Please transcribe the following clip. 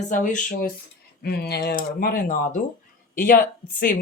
Залишилось маринаду. І я цим.